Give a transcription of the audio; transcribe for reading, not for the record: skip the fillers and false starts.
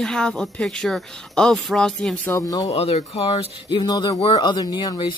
Have a picture of Frosty himself, no other cars, even though there were other Neon Racer.